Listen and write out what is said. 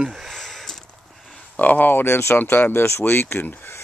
I'll haul it in sometime this week and